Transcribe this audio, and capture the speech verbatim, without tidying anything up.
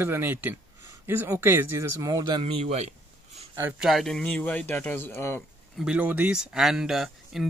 Than eighteen. Is okay. This is more than M I U I. I've tried in M I U I that was uh, below this, and uh, in